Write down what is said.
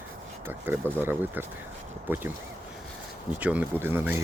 Так, треба зараз витерти, а потім нічого не буде на неї.